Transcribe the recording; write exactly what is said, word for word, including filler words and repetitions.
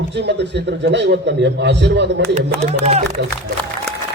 ಕುಡಚಿ ಮತಕ್ಷೇತ್ರ ಜನ ಇವತ್ತು ನನ್ನ ಎಂ- ಆಶೀರ್ವಾದ ಮಾಡಿ M L A ಮಾಡುವಂತ ಕೆಲಸ ಮಾಡ್ತಾರೆ.